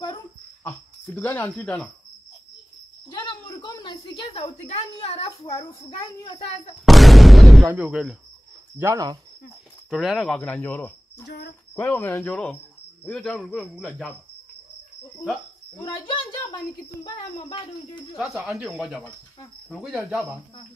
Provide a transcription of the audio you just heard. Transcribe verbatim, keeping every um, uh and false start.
Kwa room. Ah, kitu gani anti tena? Jana mlikuwa mnasikia sauti gani hiyo halafu harufu gani hiyo sasa? Ngoja nikwambie ukweli. Jana tulienda kwa kina Njoro. Njoro. Kwa hiyo kina Njoro, hiyo time tulikuwa tunakula jaba. U- Unajua njaba ni kitu mbaya ama bado hujajua? Sasa anti ngoja basi. Ah. Tulikuja jaba.